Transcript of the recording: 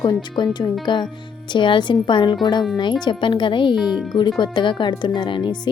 కొంచెం కొంచెం ఇంకా చేయాల్సిన పనులు కూడా ఉన్నాయి. చెప్పాను కదా ఈ గుడి కొత్తగా కడుతున్నారు అనేసి.